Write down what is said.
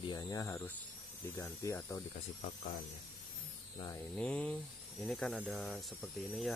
Dianya harus diganti atau dikasih pakan ya. Nah, ini kan ada seperti ini ya.